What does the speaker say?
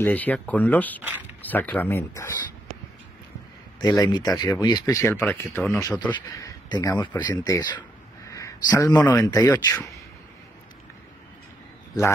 Iglesia con los sacramentos. De la invitación muy especial para que todos nosotros tengamos presente eso. Salmo 98. La